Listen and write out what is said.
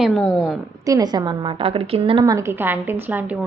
మేము తినేసామన్నమాట. అక్కడ కిందన మనకి క్యాంటీన్స్ లాంటివి.